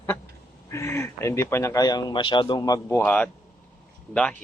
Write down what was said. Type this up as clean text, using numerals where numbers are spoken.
Hindi pa niya kayang masyadong magbuhat dahil